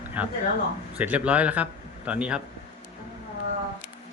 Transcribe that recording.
ครับ เสร็จแล้วเหรอ เสร็จเรียบร้อยแล้วครับ ตอนนี้ครับ เอ่อ